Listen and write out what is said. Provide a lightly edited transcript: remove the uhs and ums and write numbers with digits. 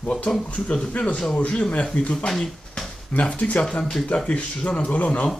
Bo tą koszulkę dopiero założyłem, a jak mi tu pani nawtyka tam tych takich strzyżono golono.